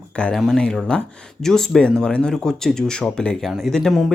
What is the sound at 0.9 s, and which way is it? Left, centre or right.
Speech, left.